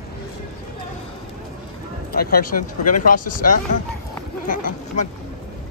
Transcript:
All right, Carson, we're gonna cross this. Come on.